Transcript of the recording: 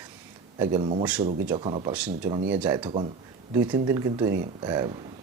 একজন মুমূর্ষু রোগী যখন অপারেশনের জন্য নিয়ে যায় তখন 2-3 দিন কিন্তু ইনি